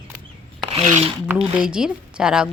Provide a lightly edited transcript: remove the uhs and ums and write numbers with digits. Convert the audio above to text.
এই ব্লু ডেজির চারা।